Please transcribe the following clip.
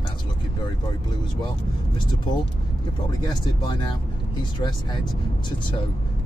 That's looking very, very blue as well. Mr. Paul, you probably guessed it by now, he's dressed head to toe.